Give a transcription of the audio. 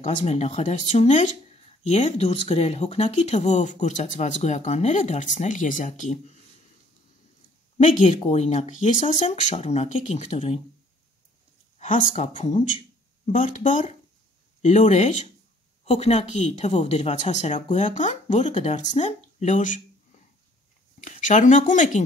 Կազմել նախադասություններ և դուրս գրել հոգնակի թվով գործածված գոյականները դարձնել եզակի։ Մեկ-երկու օրինակ ես ասեմ, կշարունակեք ինքնուրույն։ Հասկափունջ, բարդ բառ, լորեր, հոգնակի թվով դրված հասարակ գոյական, որը կդարձնեմ լոր։ Շարունակում եք։